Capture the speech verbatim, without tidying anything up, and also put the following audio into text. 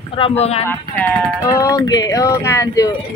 Rombongan. Keluarga. Oh, nggih. Oh, Nganjuk.